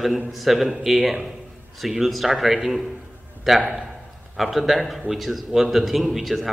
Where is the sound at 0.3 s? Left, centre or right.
Centre.